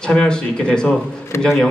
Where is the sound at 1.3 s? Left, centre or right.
Left.